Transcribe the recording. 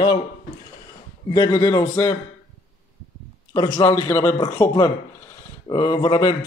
Ne glede na vse, računalnik je na meni priklopljen v namen.